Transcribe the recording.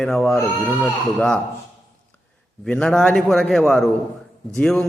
వారు వినున్నట్లుగా వినడాని కొరకే వారు జీవం.